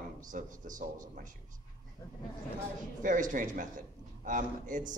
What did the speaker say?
Of the soles of my shoes. Very strange method. It's